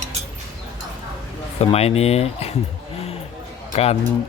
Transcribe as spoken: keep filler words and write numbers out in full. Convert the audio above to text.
สมัยนี้ การ